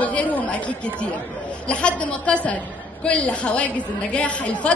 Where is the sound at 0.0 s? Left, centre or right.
Centre.